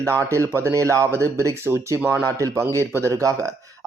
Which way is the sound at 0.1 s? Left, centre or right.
Right.